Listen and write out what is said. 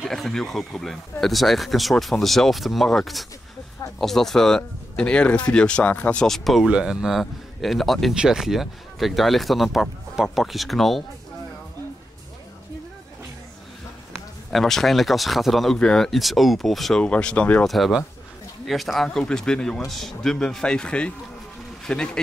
Echt een heel groot probleem. Het is eigenlijk een soort van dezelfde markt als dat we in eerdere video's zagen, zoals Polen en in Tsjechië. Kijk, daar ligt dan een paar pakjes knal. En waarschijnlijk gaat er dan ook weer iets open of zo, waar ze dan weer wat hebben. Eerste aankoop is binnen, jongens. Dumbum 5G. Vind ik.